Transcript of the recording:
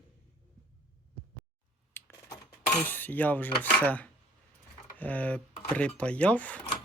Ось я вже все припаяв.